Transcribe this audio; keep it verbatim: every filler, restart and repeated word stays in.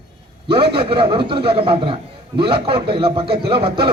எவன் கேட்கிறான்? ஒருத்தரும் கேட்க மாட்டேன். நிலக்கோட்டையில பக்கத்துல வத்தல.